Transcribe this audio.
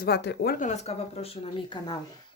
Звати Ольга, ласкаво прошу на мій канал.